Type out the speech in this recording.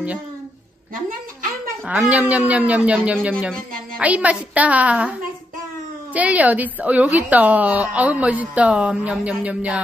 냠냠. 아유, 맛있다. 암냠냠냠냠냠냠냠냠. 아이, 맛있다. 아유, 맛있다. 젤리 어디 있어? 어, 여기 있다. 아우, 맛있다. 냠냠냠냠.